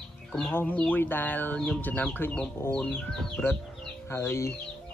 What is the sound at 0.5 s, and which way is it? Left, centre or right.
Speech, left.